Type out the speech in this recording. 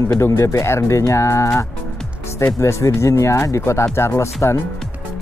Gedung DPRD-nya State West Virginia di kota Charleston.